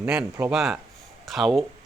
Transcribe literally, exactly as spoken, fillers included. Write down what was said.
แน่น เพราะว่าเขา